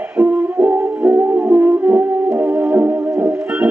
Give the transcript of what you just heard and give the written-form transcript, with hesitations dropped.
(no speech)